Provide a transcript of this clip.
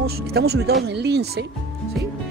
Estamos ubicados en Lince, ¿sí?